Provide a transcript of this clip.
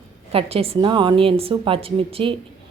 Cut చేసిన onions, పచ్చిమిర్చి.